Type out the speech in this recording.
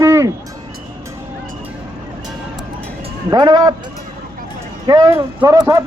ধন্যবাদ। কেউ।